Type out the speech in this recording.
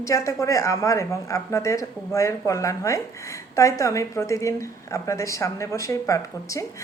যাতে করে আমার এবং আপনাদের উভয়ের কল্যাণ হয়। তাই তো আমি প্রতিদিন আপনাদের সামনে বসেই পাঠ করছি।